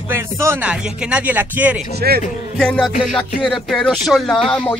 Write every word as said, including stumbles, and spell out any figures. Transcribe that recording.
Persona, y es que nadie la quiere. Que nadie la quiere, pero yo la amo.